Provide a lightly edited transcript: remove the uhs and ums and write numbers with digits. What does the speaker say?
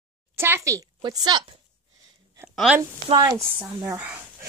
Taffy, what's up? I'm fine, Summer.